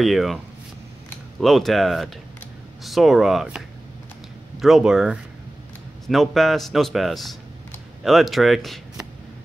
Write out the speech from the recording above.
You? Lotad, Solrock, Drilbur, Snow Pass, Nosepass, Electric,